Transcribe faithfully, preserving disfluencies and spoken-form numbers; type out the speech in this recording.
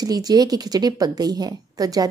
लीजिए कि खिचड़ी पक गई है। तो ज़्यादा।